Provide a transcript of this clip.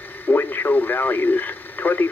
Wind chill values, 20.